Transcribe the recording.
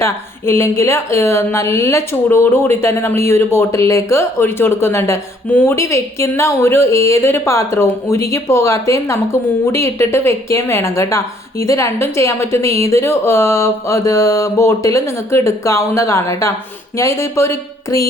ഇല്ലെങ്കിൽ നല്ല ചൂടോടുകൂടി തന്നെ നമ്മൾ ഈ ഒരു ബോട്ടിലേക്ക് ഒഴിച്ചു കൊടുക്കുന്നുണ്ട്. മൂടി വെക്കുന്ന ഏതൊരു പാത്രവും ഉരുകി പോകാത്തയും നമുക്ക് മൂടി ഇട്ടിട്ട് വെക്കുകയും വേണം കേട്ടോ. ഇത് രണ്ടും ചെയ്യാൻ പറ്റുന്ന ഏതൊരു അത് ബോട്ടിലും നിങ്ങൾക്ക് എടുക്കാവുന്നതാണ് കേട്ടോ. ഞാൻ ഇതിപ്പോൾ ഒരു